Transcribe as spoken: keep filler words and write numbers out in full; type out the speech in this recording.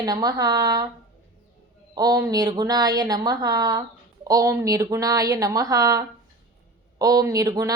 नमः. ओम निर्गुणाय नमः. ओम निर्गुणाय नमः. ओम निर्गुणा.